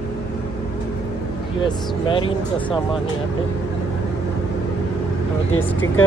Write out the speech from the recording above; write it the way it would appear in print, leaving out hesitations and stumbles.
US marine का सामान यहाँ पे। और ये स्टिकर।